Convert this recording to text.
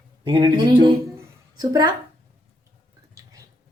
എങ്ങനെയുണ്ട് ചിച്ചു? സൂപ്പറാ.